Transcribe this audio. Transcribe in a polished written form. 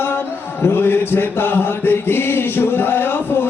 রয়েছে তাহাতে কি সুধায়।